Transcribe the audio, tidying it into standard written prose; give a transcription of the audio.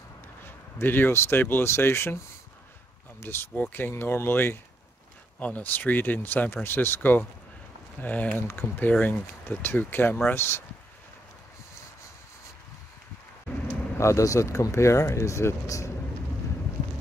Video stabilization. I'm just walking normally on a street in San Francisco and comparing the two cameras. How does it compare? Is it